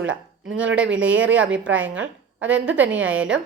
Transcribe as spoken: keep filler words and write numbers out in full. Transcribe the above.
നിങ്ങളുടെ വിലയേറിയ അഭിപ്രായങ്ങൾ അതെന്ത് തന്നെയായാലും.